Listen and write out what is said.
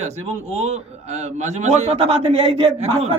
এবং ও মাঝে মাঝে ওর কথা বাদ দেন, এই যে এখন।